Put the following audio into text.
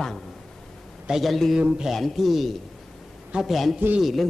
ฟัง แต่อย่าลืมแผนที่ ให้แผนที่หรือ